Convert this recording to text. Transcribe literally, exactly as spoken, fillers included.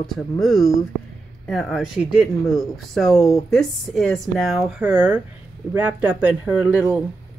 To move. Uh, she didn't move. So this is now her wrapped up in her little